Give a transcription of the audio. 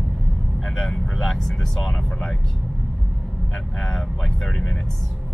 And then relax in the sauna for like 30 minutes.